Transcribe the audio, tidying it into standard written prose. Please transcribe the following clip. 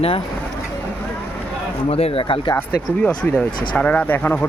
না, আমাদের কালকে আসতে খুবই অসুবিধা হয়েছে, সারা রাত এখনও।